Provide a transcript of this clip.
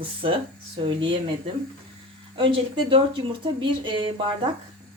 Söyleyemedim. Öncelikle 4 yumurta, 1 bardak.